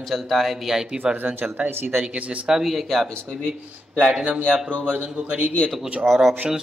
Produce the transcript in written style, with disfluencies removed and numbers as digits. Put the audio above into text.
चलता है, VIP version चलता है। इसी तरीके से इसका भी है कि आप इसको भी प्लैटिनम या प्रो वर्जन को खरीदिए तो कुछ और ऑप्शंस।